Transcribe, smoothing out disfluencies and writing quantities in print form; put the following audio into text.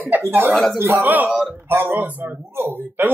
Y no, Harold es duro. Tengo